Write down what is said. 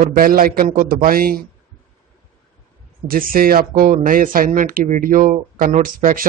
और bell icon को दबाएं, जिससे आपको नए असाइनमेंट की वीडियो का नोटिफिकेशन।